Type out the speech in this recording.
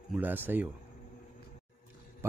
Mula sa iyo.